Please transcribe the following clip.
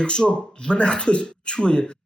Якщо мене хтось чує.